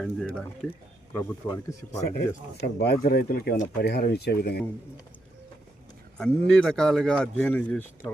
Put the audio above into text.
చేయడానికి ప్రభుత్వానికి సిఫారసు చేస్తాం. సార్, బాధిత రైతులకు ఏమైనా పరిహారం ఇచ్చే విధంగా? అన్ని రకాలుగా అధ్యయనం చేసిన.